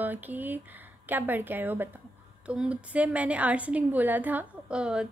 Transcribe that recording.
कि क्या पढ़ के आए हो बताओ। तो मुझसे मैंने आर्सेनिक बोला था।